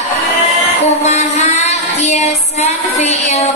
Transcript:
Kumaha kiasan fi'il.